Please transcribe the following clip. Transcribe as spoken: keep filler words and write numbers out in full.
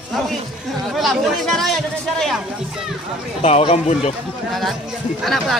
Indonesia Raya, Indonesia Raya. Tahu kamu Jok. Anak.